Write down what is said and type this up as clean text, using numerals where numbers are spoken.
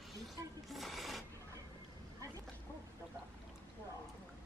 立体的に。飛行機とか。